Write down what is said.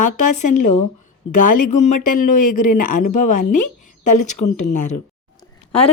ఆకాశంలో గాలిగుమ్మటంలో ఎగిరిన అనుభవాన్ని తలుచుకుంటున్నారు. ఆ.